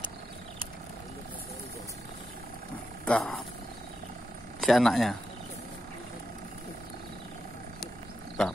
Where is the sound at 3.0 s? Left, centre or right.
Centre.